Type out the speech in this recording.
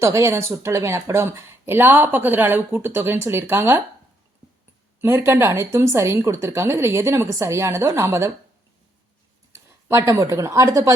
தொகை அதன் சுற்றளவு எனப்படும். எல்லா பக்கத்தோட அளவு கூட்டுத்தொகைன்னு சொல்லியிருக்காங்க. மேற்கண்ட அனைத்தும் சரின்னு கொடுத்துருக்காங்க. இதில் எது நமக்கு சரியானதோ நாம் அதை வட்டம் போட்டுக்கணும். அடுத்த.